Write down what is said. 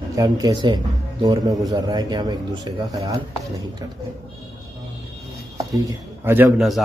कि हम कैसे दौर में गुजर रहे हैं कि हम एक दूसरे का ख्याल नहीं करते। ठीक है, अजब नज़ारा।